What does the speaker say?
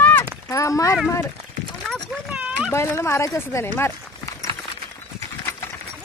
हा, मार मार, बैलाला मारायचं असं त्याने, मार.